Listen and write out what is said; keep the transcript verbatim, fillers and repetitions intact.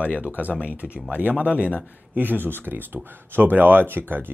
Do casamento de Maria Madalena e Jesus Cristo, sobre a ótica de